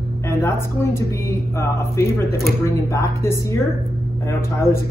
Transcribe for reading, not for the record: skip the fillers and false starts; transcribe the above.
And that's going to be a favorite that we're bringing back this year. I know Tyler's